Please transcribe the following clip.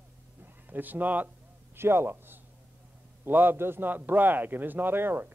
It's not jealous. Love does not brag and is not arrogant.